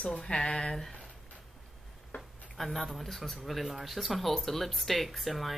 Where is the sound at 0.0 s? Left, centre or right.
Left.